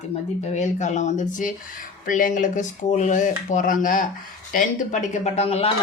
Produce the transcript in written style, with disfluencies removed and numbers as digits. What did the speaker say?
மாற்றி இப்போ வெயில் காலம் வந்துடுச்சு. பிள்ளைங்களுக்கு ஸ்கூலு போகிறாங்க. 10th படிக்கப்பட்டவங்கெல்லாம்.